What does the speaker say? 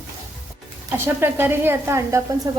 अशा प्रकारे हे आता अंडा पण सगळं.